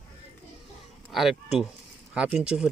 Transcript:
আর একটু half inch.